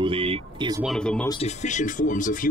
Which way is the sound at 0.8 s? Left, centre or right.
Centre.